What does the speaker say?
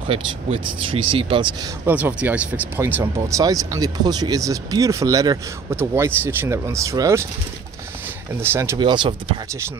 Equipped with 3 seatbelts. We also have the ISOFIX points on both sides, and the upholstery is this beautiful leather with the white stitching that runs throughout. In the center we also have the partition.